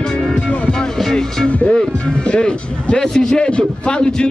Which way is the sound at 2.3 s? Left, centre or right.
Left.